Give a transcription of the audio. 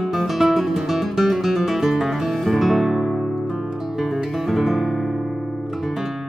(no speech)